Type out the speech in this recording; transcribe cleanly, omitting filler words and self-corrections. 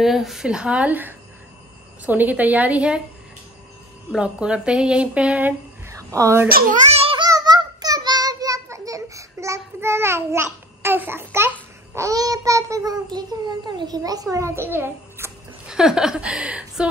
फिलहाल सोने की तैयारी है, ब्लॉग को करते हैं यहीं पे एंड। और